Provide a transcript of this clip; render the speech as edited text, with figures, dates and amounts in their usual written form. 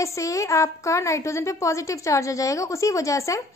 से आपका नाइट्रोजन पे पॉजिटिव चार्ज आ जाएगा, उसी वजह से।